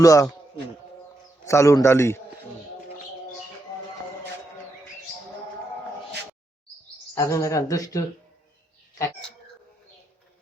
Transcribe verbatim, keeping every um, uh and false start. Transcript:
চালুন ডালি। আপনার দুষ্টু।